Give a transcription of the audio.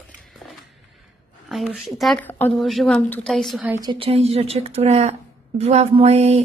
A już i tak odłożyłam tutaj, słuchajcie, część rzeczy, która była w mojej